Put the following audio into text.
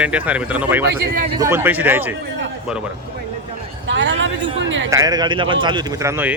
Guarantee असणार आहे मित्रांनो बाई माणसाची. झोपून पैसे द्यायचे, बरोबर. टायराला बी झुकून घ्यायचे. टायर गाडीला पण चालू होती मित्रांनो हे.